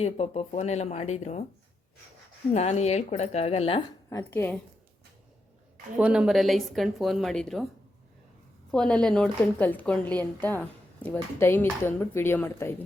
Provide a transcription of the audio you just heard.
ಪಾಪ ಫೋನೆಲ್ಲ ಮಾಡಿದರು, ನಾನು ಹೇಳ್ಕೊಡೋಕ್ಕಾಗಲ್ಲ, ಅದಕ್ಕೆ ಫೋನ್ ನಂಬರೆಲ್ಲ ಇಸ್ಕೊಂಡು ಫೋನ್ ಮಾಡಿದರು. ಫೋನಲ್ಲೇ ನೋಡ್ಕೊಂಡು ಕಲ್ತ್ಕೊಂಡ್ಲಿ ಅಂತ ಇವತ್ತು ಟೈಮ್ ಇತ್ತು ಅಂದ್ಬಿಟ್ಟು ವೀಡಿಯೋ ಮಾಡ್ತಾಯಿದ್ದೀನಿ.